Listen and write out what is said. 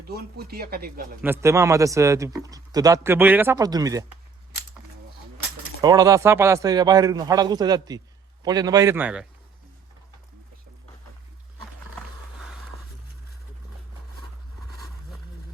दोन पुती एखाद एक घालायची. नसतं मामा तसं. तो दात बैल का सापाच तुम्ही त्या एवढा दात सापात असतं, बाहेर हाडात घुसत जात ती पोट्यातनं बाहेर येत नाही काय.